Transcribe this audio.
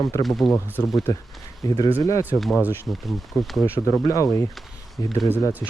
Там треба було зробити гідроізоляцію обмазочну, там кое-що доробляли, і гідроізоляцію.